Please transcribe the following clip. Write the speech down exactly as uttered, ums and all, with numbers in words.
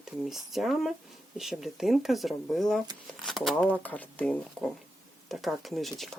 Місцями, і щоб дитинка зробила, склала картинку. Така книжечка.